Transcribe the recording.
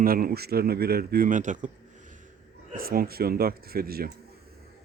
Bunların uçlarına birer düğme takıp bu fonksiyonu da aktif edeceğim.